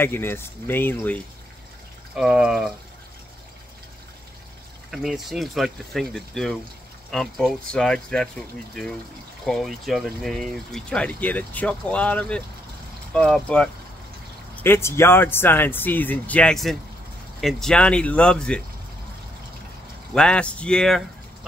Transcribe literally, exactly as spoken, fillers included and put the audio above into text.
Antagonist mainly. Uh, I mean, it seems like the thing to do on both sides. That's what we do. We call each other names. We try to get a chuckle out of it. Uh, but it's yard sign season, Jackson, and Johnny loves it. Last year,